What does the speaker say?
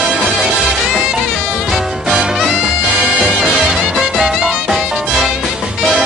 (no speech)